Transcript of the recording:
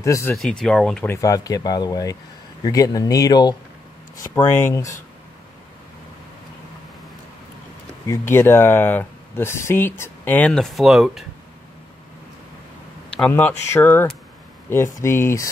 This is a TTR 125 kit, by the way. You're getting a needle, springs. You get the seat and the float. I'm not sure if the